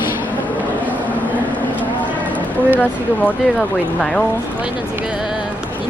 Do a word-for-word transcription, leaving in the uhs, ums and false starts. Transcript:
우리가 지금 어딜 가고 있나요? 저희는 지금.